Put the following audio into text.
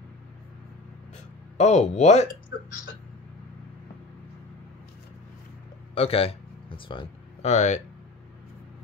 Oh, what? Okay, that's fine. Alright.